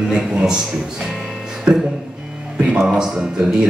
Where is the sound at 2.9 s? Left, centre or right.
Centre.